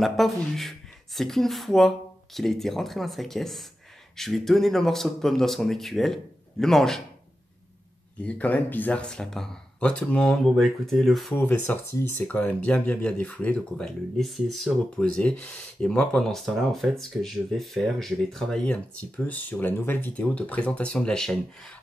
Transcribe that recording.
N'a pas voulu. C'est qu'une fois qu'il a été rentré dans sa caisse, je lui ai donné le morceau de pomme dans son écuelle, le mange. Il est quand même bizarre ce lapin. Re tout le monde, bon bah écoutez, le fauve est sorti, il s'est quand même bien bien bien défoulé, donc on va le laisser se reposer. Et moi pendant ce temps-là, en fait, ce que je vais faire, je vais travailler un petit peu sur la nouvelle vidéo de présentation de la chaîne.